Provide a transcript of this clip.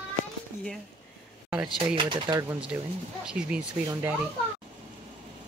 Yeah. I'll show you what the third one's doing. She's being sweet on Daddy.